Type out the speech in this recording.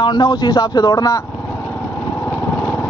है उसी हिसाब से दौड़ना।